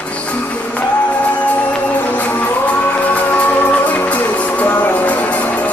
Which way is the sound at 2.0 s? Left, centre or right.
Left.